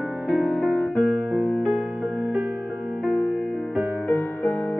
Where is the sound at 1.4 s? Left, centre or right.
Left.